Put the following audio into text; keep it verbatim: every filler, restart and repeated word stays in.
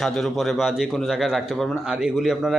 ছাদের উপরে বা যে কোনো জায়গায় রাখতে পারবেন। আর এগুলি আপনারা।